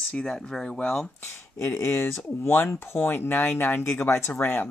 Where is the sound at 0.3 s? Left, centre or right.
Centre.